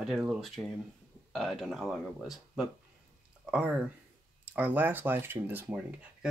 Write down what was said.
I did a little stream. I don't know how long it was, but our last live stream this morning.